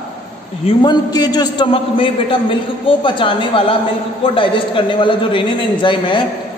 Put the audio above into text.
human के जो stomach में बेटा मिल्क को पचाने वाला, मिल्क को डाइजेस्ट करने वाला जो रेनिन एंजाइम है,